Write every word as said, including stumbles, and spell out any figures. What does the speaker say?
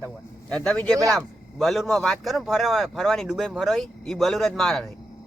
અને તમે જે પેલા બલૂરમાં વાત કરો ને ફરવા ફરવાની, દુબઈ ફરો, ઈ બલૂર જ મારા છે.